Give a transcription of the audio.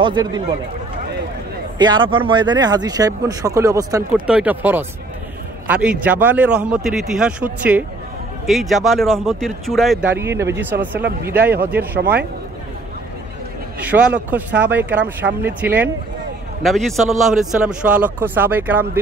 হজের দিন বলে। এই আরাফার ময়দানে হাজী সাহেবগণ সকলে অবস্থান করতে হয়, এটা ফরজ। আর এই জাবালে রহমতের ইতিহাস হচ্ছে, এই জাবালে রহমতের চূড়ায় দাঁড়িয়ে নবীজি সাল্লাল্লাহু আলাইহি সাল্লাম বিদায় হজের সময় 1.25 লক্ষ সাহাবায়ে কেরাম সামনে ছিলেন। নবীজি সাল্লাল্লাহু আলাইহি সাল্লাম 1.25 লক্ষ সাহাবায়ে কেরামদের।